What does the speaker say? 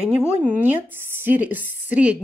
Для него нет среднего.